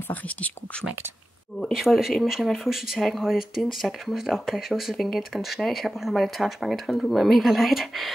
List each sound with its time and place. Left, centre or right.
0.1 s speech: centre